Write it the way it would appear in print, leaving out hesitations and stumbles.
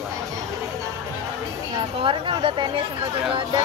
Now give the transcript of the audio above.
Nah, kemarin kan udah tenis sempat coba. Dan